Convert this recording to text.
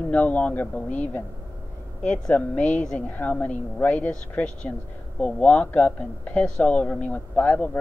No longer believe in. It's amazing how many rightist Christians will walk up and piss all over me with Bible